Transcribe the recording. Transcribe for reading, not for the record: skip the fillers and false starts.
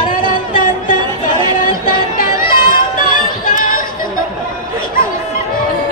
ラランタンタンタラランタンタンタンタン。